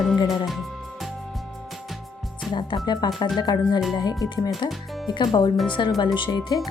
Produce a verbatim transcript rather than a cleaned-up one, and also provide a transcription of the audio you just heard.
काढून घेणार आहे. चला, आता आपल्या पाकातलं काढून झालेलं आहे. इथे मी आता एका बाउलमध्ये सर्व बालुशाही इथे.